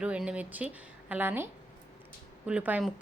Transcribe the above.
ఎండుమిర్చి, అలానే ఉల్లిపాయ ముక్కలు.